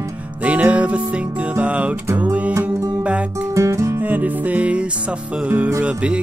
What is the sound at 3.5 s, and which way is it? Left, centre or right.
Music, right.